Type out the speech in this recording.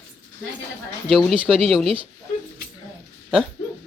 जेवलीस? कधी जेवलीस? हा.